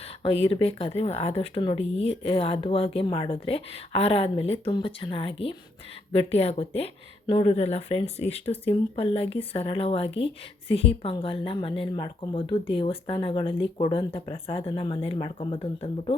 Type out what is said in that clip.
ಇರಬೇಕಾದ್ರೆ ಆದಷ್ಟು ನೋಡಿ ಈ ಹದವಾಗಿ ಮಾಡಿದ್ರೆ ಆರಾದಮೇಲೆ ತುಂಬ ಚೆನ್ನಾಗಿ ಗಟ್ಟಿಯಾಗುತ್ತೆ. ನೋಡಿದ್ರಲ್ಲ ಫ್ರೆಂಡ್ಸ್, ಎಷ್ಟು ಸಿಂಪಲ್ಲಾಗಿ ಸರಳವಾಗಿ ಸಿಹಿ ಪೊಂಗಲ್ನ ಮನೇಲಿ ಮಾಡ್ಕೊಬೋದು, ದೇವಸ್ಥಾನಗಳಲ್ಲಿ ಕೊಡೋಂಥ ಪ್ರಸಾದನ ಮನೇಲಿ ಮಾಡ್ಕೊಬೋದು ಅಂತಂದ್ಬಿಟ್ಟು.